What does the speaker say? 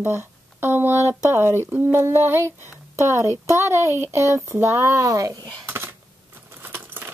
I wanna party with my life, party, party, and fly.